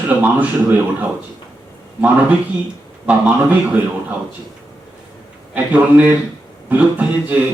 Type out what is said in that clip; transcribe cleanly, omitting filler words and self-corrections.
আসলে মানুষের হয়ে ওঠা উচিত, মানবিকই বা মানবিক হয়ে ওঠা উচিত। একে অন্যের বিরুদ্ধে যে